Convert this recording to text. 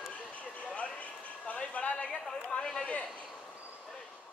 तभी बड़ा लगे, तभी पानी लगे।